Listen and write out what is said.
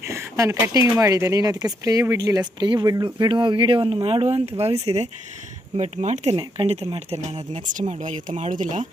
ನಾನು ಕಟ್ಟಿಂಗ್ ಮಾಡಿದ್ದೇನೆ, ಇನ್ನು ಅದಕ್ಕೆ ಸ್ಪ್ರೇ ಬಿಡಲಿಲ್ಲ. ಸ್ಪ್ರೇ ಬಿಡುವ ವೀಡಿಯೋವನ್ನು ಮಾಡುವ ಅಂತ ಭಾವಿಸಿದೆ, ಬಟ್ ಮಾಡ್ತೇನೆ, ಖಂಡಿತ ಮಾಡ್ತೇನೆ ನಾನು ಅದು ನೆಕ್ಸ್ಟ್ ಮಾಡುವ, ಇವತ್ತು ಮಾಡೋದಿಲ್ಲ.